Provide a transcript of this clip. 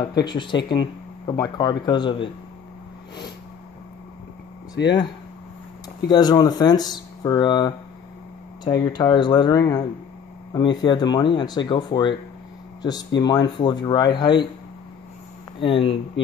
Pictures taken of my car because of it. So yeah, if you guys are on the fence for Tagger Tirez lettering, I mean, if you have the money, I'd say go for it. Just be mindful of your ride height and, you